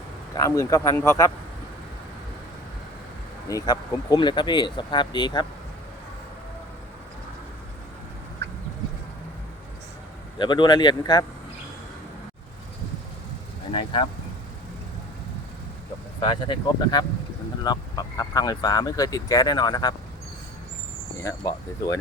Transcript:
99,000 พอครับ นี่ครับคุ้มๆเลยครับพี่สภาพดีครับ เดี๋ยวมาดูรายละเอียดกันครับ ภายในครับ จบไฟฟ้าใช้ได้ครบนะครับมันล็อกปรับพับข้างไฟฟ้าไม่เคยติดแก๊สแน่นอนนะครับ นี่ฮะเบาะสวยๆ